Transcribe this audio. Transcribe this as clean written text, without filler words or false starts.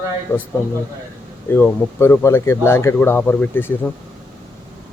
ప్రస్తుతం ఇగో 30 రూపాయలకే బ్లాంకెట్ కూడా ఆఫర్ పెట్టేసారు.